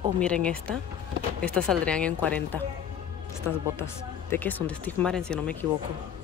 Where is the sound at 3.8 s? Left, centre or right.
Centre.